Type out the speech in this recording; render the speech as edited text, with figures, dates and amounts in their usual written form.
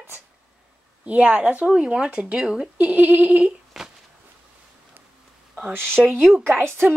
Yeah, that's what we want to do. I'll show you guys some